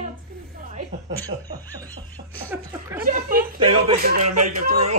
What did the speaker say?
They don't think they're gonna make it through.